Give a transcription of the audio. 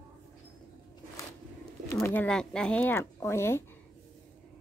मुझे लगता है आपको ये।